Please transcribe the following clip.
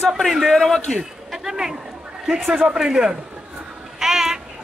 Aprenderam aqui? Eu também. O que que vocês aprenderam? É.